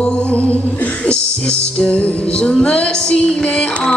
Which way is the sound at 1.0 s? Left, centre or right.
Left.